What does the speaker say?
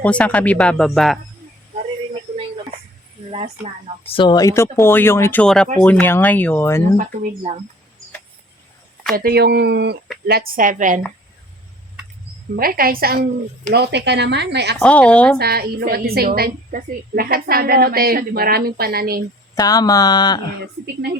Kung saan kami bababa. Naririnig ko na yung last na ano. So, ito po yung itsura po niya ngayon. Yung patuwid lang. So, ito yung lot 7. Okay, kahit saang lote ka naman, may access ka naman sa ilog. At the same time, Kasi lahat ng lote, kalsada naman siya, di ba? maraming pananim. Tama. Yes, hitik na.